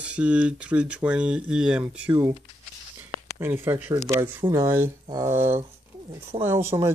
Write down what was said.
C320 EM2, manufactured by Funai. Funai also